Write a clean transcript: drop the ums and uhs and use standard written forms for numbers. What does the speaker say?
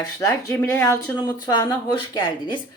Arkadaşlar, Cemile Yalçın'ın mutfağına hoş geldiniz.